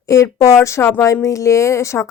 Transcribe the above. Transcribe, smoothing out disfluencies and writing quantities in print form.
এরপর সবাই মিলে।